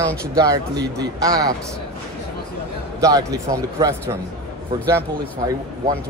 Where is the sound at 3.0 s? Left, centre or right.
Centre.